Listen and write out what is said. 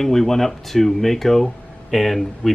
We went up to Maco and we